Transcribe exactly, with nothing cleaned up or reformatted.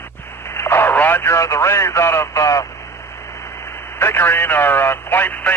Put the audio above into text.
Uh, Roger, the rays out of uh, Pickering are uh, quite faint.